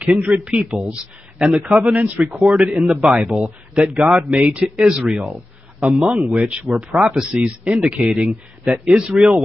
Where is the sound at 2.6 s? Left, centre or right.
Centre.